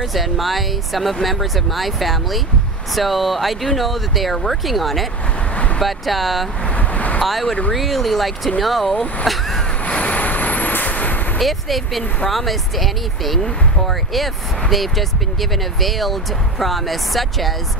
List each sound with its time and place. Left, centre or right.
0.0 s speech: centre
6.7 s vehicle: left
7.2 s speech: centre
9.8 s vehicle: left
10.2 s vehicle: left
11.3 s speech: centre